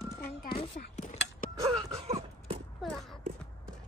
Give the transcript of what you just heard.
蛋蛋饭，不辣。